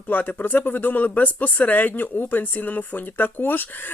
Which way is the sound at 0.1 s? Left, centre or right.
Left.